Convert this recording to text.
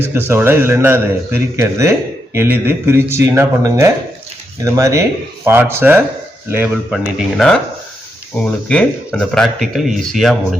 ஹைபிஸ்கஸை விட இதில் என்ன அது பிரிக்கிறது எளிது. பிரித்து என்ன பண்ணுங்க, இது மாதிரி பார்ட்ஸை லேபிள் பண்ணிட்டீங்கன்னா உங்களுக்கு அந்த ப்ராக்டிக்கல் ஈஸியாக முடிஞ்சு.